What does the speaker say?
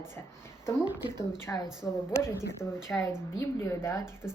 Тому ті, хто вивчають Слово Боже, ті, хто вивчають Біблію, да, ті, хто